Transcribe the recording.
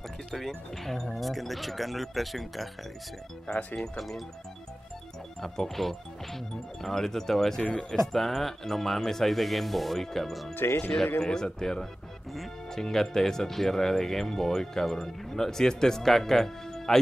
Aquí estoy bien. Ajá. Es que anda checando el precio en caja, dice. Ah, sí, también. ¿A poco? Ujú. No, ahorita te voy a decir, está... No mames, hay de Game Boy, cabrón. Sí, sí, hay de Game Boy. Chíngate esa tierra. Ujú. Chíngate esa tierra de Game Boy, cabrón. No, si este es caca. Hay